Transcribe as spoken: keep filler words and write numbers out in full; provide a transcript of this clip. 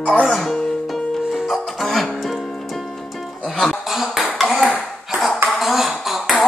Ah. Ah. Ah. Ah.